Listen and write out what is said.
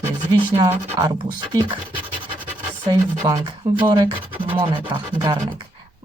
Jest wiśnia, arbuz pik, safe bank worek, moneta garnek.